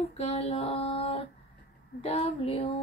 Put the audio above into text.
Color, W.